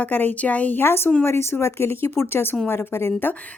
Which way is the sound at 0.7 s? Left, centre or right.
Left.